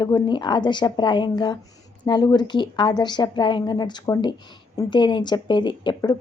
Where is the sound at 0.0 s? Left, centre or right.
Centre.